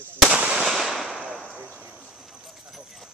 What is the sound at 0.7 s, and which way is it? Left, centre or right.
Fireworks, centre.